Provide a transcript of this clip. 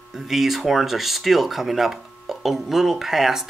These horns are still coming up a little past